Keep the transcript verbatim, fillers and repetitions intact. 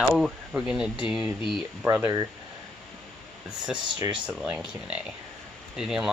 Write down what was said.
Now we're gonna do the brother sister sibling Q and A. Did you